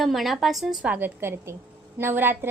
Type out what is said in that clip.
मनापासून स्वागत करते. नवरात्र.